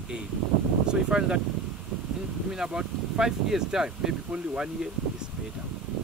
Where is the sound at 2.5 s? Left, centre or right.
Centre.